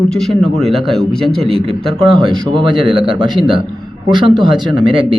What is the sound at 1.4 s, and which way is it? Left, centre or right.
Speech, right.